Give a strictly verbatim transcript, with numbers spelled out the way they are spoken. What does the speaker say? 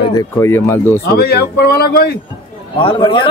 देखो ये माल दो सौ रुपये। ऊपर वाला कोई।